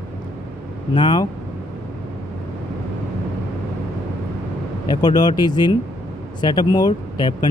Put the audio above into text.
Now Echo Dot is in setup mode. Tap.